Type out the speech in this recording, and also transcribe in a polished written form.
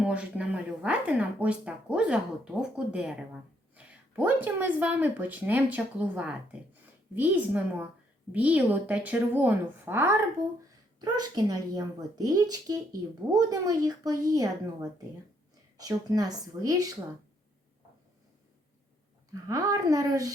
Можуть намалювати нам ось таку заготовку дерева. Потім ми з вами почнемо чаклувати. Візьмемо білу та червону фарбу, трошки нальємо водички і будемо їх поєднувати, щоб в нас вийшла гарна рожева.